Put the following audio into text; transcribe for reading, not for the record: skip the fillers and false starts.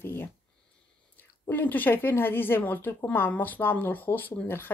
واللي انتوا شايفينها دي زي ما قلت لكم مع مصنوعة من الخوص ومن الخشب.